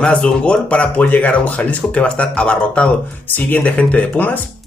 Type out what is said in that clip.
Más de un gol para poder llegar a un Jalisco que va a estar abarrotado, si bien de gente de Pumas.